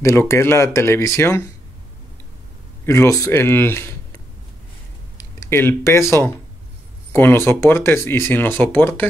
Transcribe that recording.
De lo que es la televisión. El peso con los soportes y sin los soportes.